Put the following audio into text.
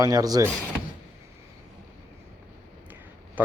Rdzy.